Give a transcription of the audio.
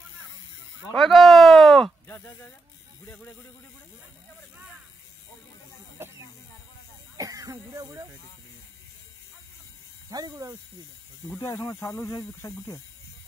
কই গো? গুটিয়া সময় ছাড়লো গুটিয়া।